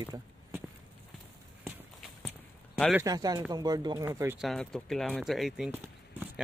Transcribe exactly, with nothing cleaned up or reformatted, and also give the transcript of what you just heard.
Dito. Halos nasa ano tong boardwalk na to, sa two kilometer I think.